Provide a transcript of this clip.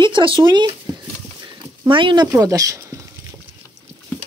Дві красуні маю на продаж.